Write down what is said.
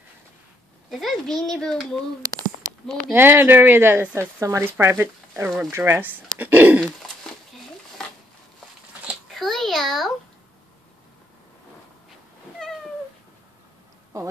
This is Beanie Boo Movies. Yeah, there is that. It says somebody's private address. Okay. Cleo. Oh,